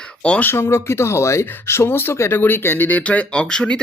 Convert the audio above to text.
অসংরক্ষিত হওয়ায় সমস্ত ক্যাটাগরি ক্যান্ডিডেটরাই অংশ নিতে।